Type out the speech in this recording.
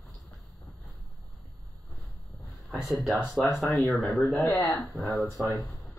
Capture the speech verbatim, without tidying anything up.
I said dust last time. You remembered that? Yeah. Wow, that's funny.